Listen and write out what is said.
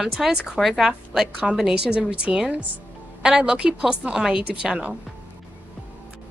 Sometimes choreograph like combinations and routines, and I low-key post them on my YouTube channel.